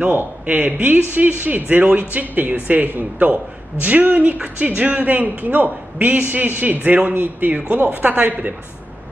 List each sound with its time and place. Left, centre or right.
0.0 s speech: right